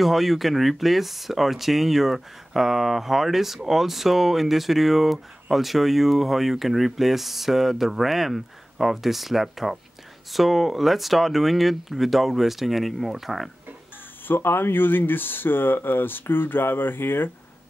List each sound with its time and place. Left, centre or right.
0.0 s speech: centre
14.2 s speech: left